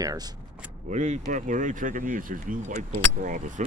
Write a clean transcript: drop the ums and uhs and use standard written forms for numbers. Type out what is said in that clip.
Were they tricking me and says you like Bill Robinson?